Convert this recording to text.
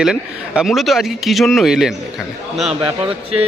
এলেন, মূলত আজকে কী জন্য এলেন এখানে? না, ব্যাপার হচ্ছে।